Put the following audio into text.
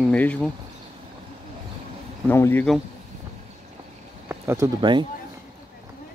Mesmo. Não ligam. Tá tudo bem.